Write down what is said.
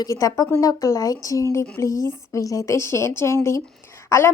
తప్పకుండా ఒక లైక్ చేయండి ప్లీజ్, వీలైతే షేర్ చేయండి. అలా.